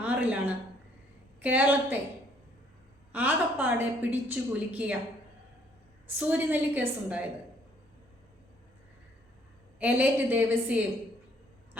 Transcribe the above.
6-ലാണ് കേരളത്തെ ആകപ്പാടെ പിടിച്ചു കുലുക്കിയ സൂര്യനെല്ലി കേസുണ്ടായത്. എലേറ്റ് ദേവസ്യയും.